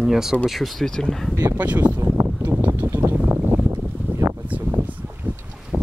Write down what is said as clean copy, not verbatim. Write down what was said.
Не особо чувствительно. Я почувствовал. Тук-тук-тук-тук. Я подсек.